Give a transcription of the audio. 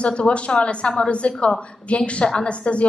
Z otyłością, ale samo ryzyko większe anestezjologiczne.